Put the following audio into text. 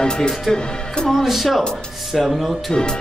Kicks too. Come on the show, 702.